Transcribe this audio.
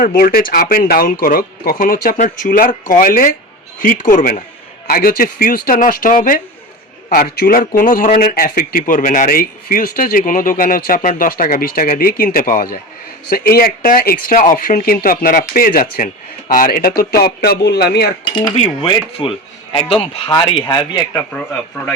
Voltage up and down করক, কখন হচ্ছে আপনার চুলার কয়েলে হিট করবে না। আগে হচ্ছে ফিউজটা নষ্ট হবে, আর চুলার কোনো ধরনের এফেক্টই পড়বে না। আর এই ফিউজটা যে কোনো দোকানে হচ্ছে আপনার 10 টাকা 20 টাকা দিয়ে কিনতে পাওয়া যায়। সো এই একটা এক্সট্রা অপশন কিন্তু আপনারা পেয়ে যাচ্ছেন। আর এটা তো টপটা বললামই, আর খুবই ওয়েটফুল, একদম ভারী হ্যাভি একটা প্রোডাক্ট।